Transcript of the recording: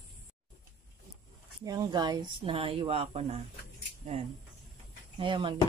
Yan guys, nahiwa ko na. Yan. Ngayon,